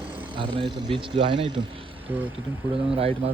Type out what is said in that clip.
हरणाईचा beach जो आहे ना इथून, तो तिथून पुढे जाऊन राईट मारून.